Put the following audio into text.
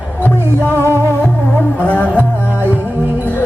ไม่ยอมห่างหาย